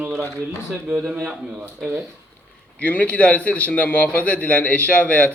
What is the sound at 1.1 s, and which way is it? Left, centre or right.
Speech, centre.